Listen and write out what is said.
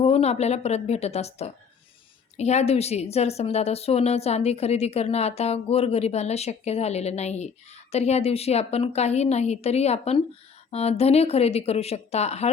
होऊन आपल्याला परत भेटत असतं. ह्या दिवशी जर समजा आता सोनं चांदी खरेदी करणं आता गोरगरिबांना शक्य झालेलं नाही, तर ह्या दिवशी आपण काही नाही तरी आपण धने खरेदी करू शकता.